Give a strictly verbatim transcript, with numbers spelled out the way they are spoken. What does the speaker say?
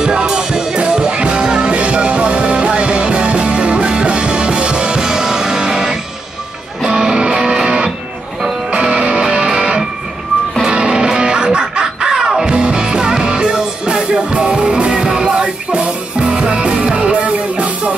Feels like a hole in a light bulb. Something away.